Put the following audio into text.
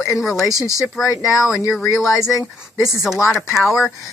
In relationship right now and you're realizing this is a lot of power.